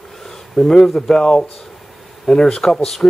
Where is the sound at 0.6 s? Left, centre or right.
Left.